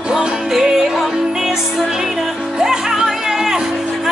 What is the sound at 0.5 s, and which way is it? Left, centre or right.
Music, centre.